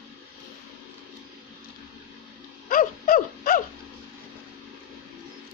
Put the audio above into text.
(no speech)